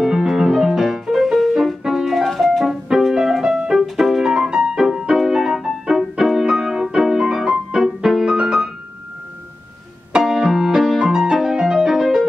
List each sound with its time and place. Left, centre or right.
0.0 s piano: centre
1.1 s music: centre
10.2 s piano: centre
11.1 s music: centre